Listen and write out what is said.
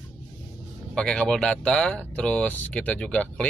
Pakai kabel data, terus kita juga klik.